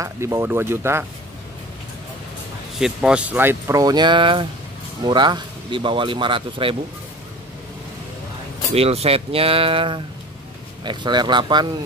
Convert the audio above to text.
Di bawah 2 juta. Seat post Light Pro nya murah, di bawah 500.000. Wheelsetnya XLR8.